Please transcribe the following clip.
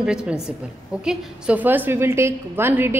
Bridge principle. Okay, so first we will take one reading.